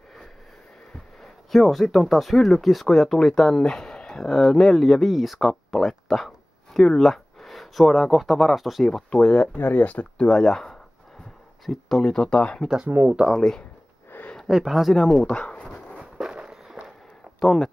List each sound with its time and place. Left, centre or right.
1.2 s speech: centre
9.6 s speech: left
10.2 s speech: centre
12.0 s speech: centre
12.8 s speech: right
13.3 s speech: centre
14.1 s a sound: left
14.5 s speech: centre
15.1 s dog: centre
16.0 s walk: centre
17.4 s speech: centre